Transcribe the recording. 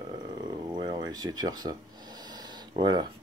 Ouais, on va essayer de faire ça. Voilà.